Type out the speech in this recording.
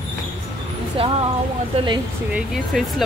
ꯁꯤ ꯑꯍꯥꯎ ꯑꯍꯥꯎꯕ ꯉꯥꯛꯇ ꯂꯩ꯫ ꯁꯤꯗꯒꯤ ꯐ꯭ꯔꯤꯖ꯫